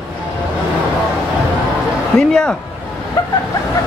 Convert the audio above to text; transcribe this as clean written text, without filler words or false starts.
Ninja!